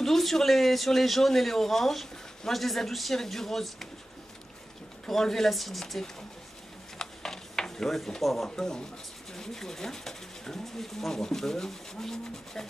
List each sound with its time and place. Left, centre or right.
0.0 s a man's voice: centre
5.0 s a man's voice: centre
7.0 s a sound: centre
8.5 s speech: centre